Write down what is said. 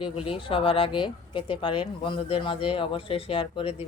ভিডিওগুলি সবার আগে পেতে পারেন। বন্ধুদের মাঝে অবশ্যই শেয়ার করে দিবেন।